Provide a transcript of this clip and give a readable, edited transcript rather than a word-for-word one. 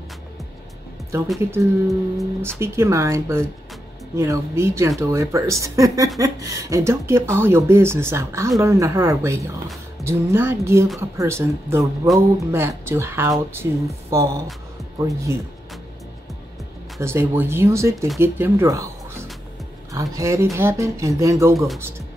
Don't forget to speak your mind, but, you know, be gentle at first. And don't give all your business out. I learned the hard way, y'all. Do not give a person the roadmap to how to fall for you, because they will use it to get them draws. I've had it happen and then go ghost.